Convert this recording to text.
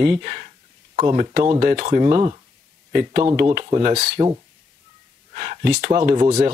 Comme tant d'êtres humains et tant d'autres nations. L'histoire de vos